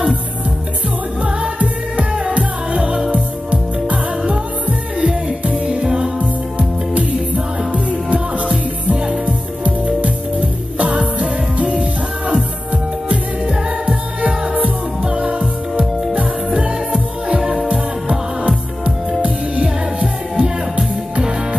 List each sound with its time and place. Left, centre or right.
1.6 s music: right
7.3 s music: right
14.2 s music: right
15.0 s music: right
17.6 s music: right
19.6 s music: right